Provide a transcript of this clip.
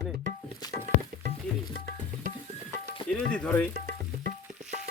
নে। কি রে? এরে ধরে।